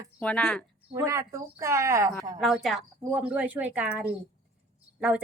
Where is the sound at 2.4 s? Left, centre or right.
Centre.